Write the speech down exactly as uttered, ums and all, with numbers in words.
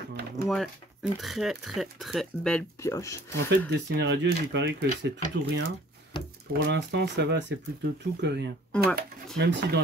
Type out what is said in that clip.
Voilà, une très très très belle pioche. En fait, Destinée Radieuse, il paraît que c'est tout ou rien. Pour l'instant, ça va, c'est plutôt tout que rien. Ouais. Même si dans